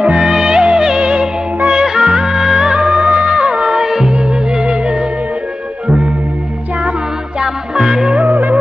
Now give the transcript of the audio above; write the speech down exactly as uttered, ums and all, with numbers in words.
ទៅហើយ ចាំចាំបាន។